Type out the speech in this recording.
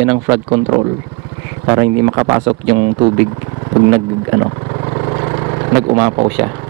Ng flood control para hindi makapasok yung tubig pag nag-umapaw siya.